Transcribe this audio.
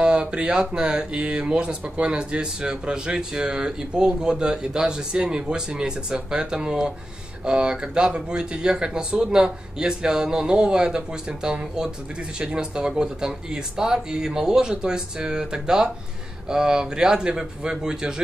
Приятная, и можно спокойно здесь прожить и полгода, и даже 7, и 8 месяцев. Поэтому, когда вы будете ехать на судно, если оно новое, допустим, там от 2011 года там и моложе, то есть тогда вряд ли вы будете жить.